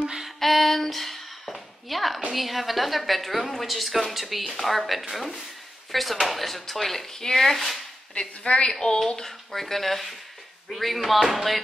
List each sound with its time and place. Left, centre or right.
0.4 s a sound: centre
2.3 s a woman's voice: centre
7.1 s speech: centre
8.1 s a woman's voice: left
8.7 s speech: left
9.5 s a woman's voice: centre